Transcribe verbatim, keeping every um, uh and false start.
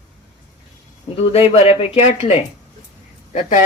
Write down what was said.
दूधही बऱ्यापैकी आटलंय. तर तयार.